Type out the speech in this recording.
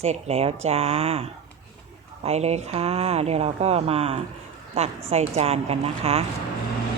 เสร็จแล้วจ้า ไปเลยค่ะ เดี๋ยวเราก็มาตักใส่จานกันนะคะ